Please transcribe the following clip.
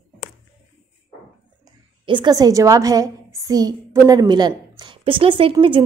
इसका सही जवाब है सी पुनर्मिलन। पिछले सेट में जिन